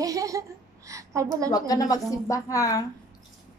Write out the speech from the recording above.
Kalbo lang. Huwag ka na magsimba ha.